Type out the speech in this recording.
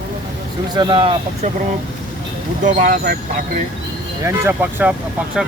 शिवसेना पक्षप्रमुख उद्धव बाळासाहेब ठाकरे यांच्या पक्षा.